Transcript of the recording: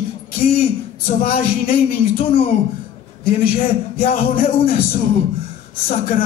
Ký, co váží nejmíň tunu, jenže já ho neunesu. Sakra.